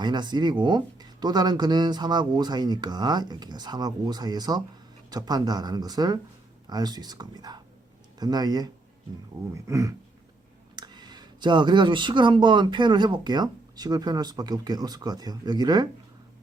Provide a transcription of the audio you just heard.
마이너스 1이고 또 다른 근은 3하고 5 사이니까 여기가 3하고 5 사이에서 접한다라는 것을 알 수 있을 겁니다. 됐나요, 이해? 오메. 자, 그래가지고 식을 한번 표현을 해볼게요. 식을 표현할 수밖에 없을 것 같아요. 여기를.